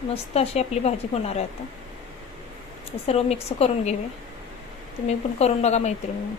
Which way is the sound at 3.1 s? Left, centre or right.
Left.